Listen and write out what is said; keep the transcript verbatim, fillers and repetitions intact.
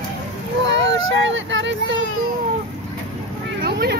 Whoa, Charlotte, that is so cool.